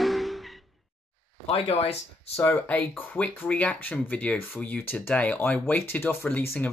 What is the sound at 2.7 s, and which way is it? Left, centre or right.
Speech, left.